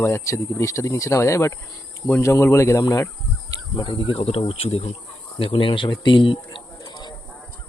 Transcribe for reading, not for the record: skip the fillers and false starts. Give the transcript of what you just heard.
যাচ্ছে এদিকে, ব্রিজটা দিয়ে নিচে নামা যায়, বাট বন জঙ্গল বলে গেলাম না আর। বাট এদিকে কতটা উঁচু দেখুন, দেখুন এখানে সবাই তিল।